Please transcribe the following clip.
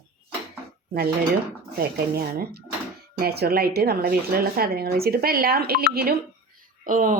നല്ലൊരു പാക്ക് തന്നെയാണ്. നാച്ചുറലായിട്ട് നമ്മളെ വീട്ടിലുള്ള സാധനങ്ങൾ വെച്ച് ഇതിപ്പോൾ എല്ലാം ഇല്ലെങ്കിലും.